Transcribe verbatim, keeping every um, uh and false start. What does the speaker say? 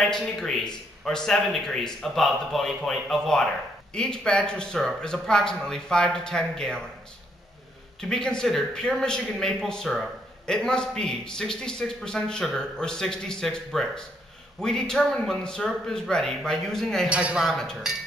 nineteen degrees or seven degrees above the boiling point of water. Each batch of syrup is approximately five to ten gallons. To be considered pure Michigan maple syrup, it must be sixty-six percent sugar or sixty-six Brix. We determine when the syrup is ready by using a hydrometer.